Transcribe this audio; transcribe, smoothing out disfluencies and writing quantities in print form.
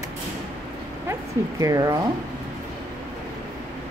Hi, sweet girl.